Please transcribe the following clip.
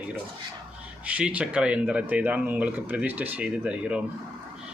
ஸ்ரீ சக்கர எந்திரத்தை தான் உங்களுக்கு பிரதிஷ்டை செய்து தருகிறோம்.